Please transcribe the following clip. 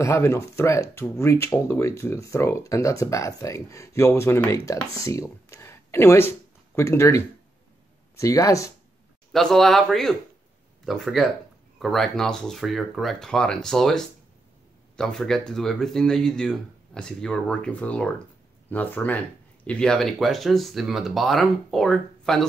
Have enough thread to reach all the way to the throat, and that's a bad thing. You always want to make that seal. Anyways, quick and dirty. See you guys. That's all I have for you. Don't forget, correct nozzles for your correct hotend. As always, don't forget to do everything that you do as if you were working for the Lord, not for men. If you have any questions, leave them at the bottom or find those.